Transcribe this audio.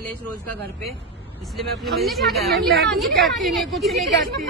क्लेश रोज का घर पे, इसलिए मैं अपनी मर्जी से मैं कुछ कहती नहीं, कुछ नहीं कहती।